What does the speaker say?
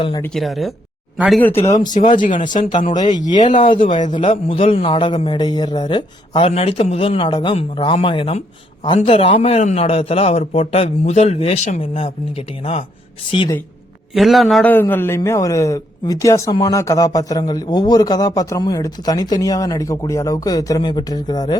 நடிக்கிறாரு. நடிகர் திலகம் சிவாஜி கணேசன் தன்னுடைய 7வது வயதுல முதல் நாடக மேடை ஏறுறாரு. அவர் நடித்த முதல் நாடகம் ராமாயணம். அந்த ராமாயணம் நாடகத்துல அவர் போட்ட முதல் வேஷம் என்ன அப்படின்னு கேட்டீங்கன்னா சீதை. எல்லா நாடகங்கள்லையுமே அவர் வித்தியாசமான கதாபாத்திரங்கள், ஒவ்வொரு கதாபாத்திரமும் எடுத்து தனித்தனியாக நடிக்கக்கூடிய அளவுக்கு திறமை பெற்றிருக்கிறாரு.